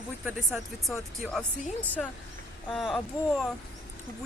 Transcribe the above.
Мабуть, 50%, а все інше або.